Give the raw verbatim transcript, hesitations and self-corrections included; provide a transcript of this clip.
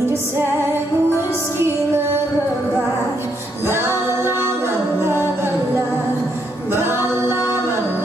Just sang a whiskey lullaby. La la la la la la la la la.